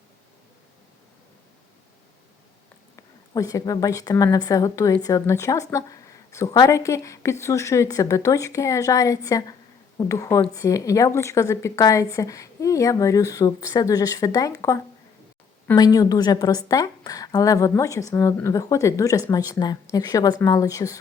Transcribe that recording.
Ось, як ви бачите, в мене все готується одночасно. Сухарики підсушуються, биточки жаряться, у духовці яблучка запікаються і я варю суп. Все дуже швиденько. Меню дуже просте, але водночас воно виходить дуже смачне. Якщо у вас мало часу,